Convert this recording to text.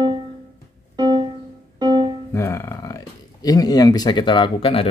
Nah, ini yang bisa kita lakukan.